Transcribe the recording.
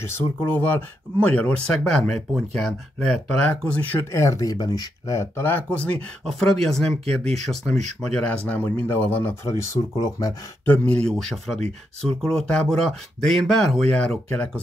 Szurkolóval Magyarország bármely pontján lehet találkozni, sőt Erdélyben is lehet találkozni. A Fradi az nem kérdés, azt nem is magyaráznám, hogy mindenhol vannak Fradi szurkolók, mert több milliós a Fradi szurkolótábora, de én bárhol járok, kelek az